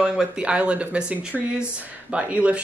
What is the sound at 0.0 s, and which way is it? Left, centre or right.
Speech, centre.